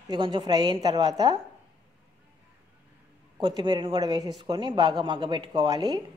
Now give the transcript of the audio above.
ఇది కొంచెం ఫ్రై అయిన తర్వాత కొత్తిమీరని కూడా వేసేసుకొని బాగా మగ్గబెట్టుకోవాలి.